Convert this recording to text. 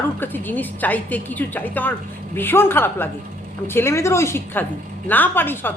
কারুর কাছে জিনিস চাইতে, কিছু চাইতে আমার ভীষণ খারাপ লাগে। আমি ছেলে মেয়েদেরও ওই শিক্ষা দিই, না পারি।